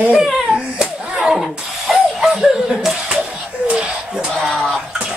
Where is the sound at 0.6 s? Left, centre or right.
Centre.